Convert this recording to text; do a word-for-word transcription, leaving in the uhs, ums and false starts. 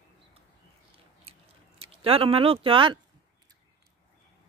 จอดออกมาลูกจอด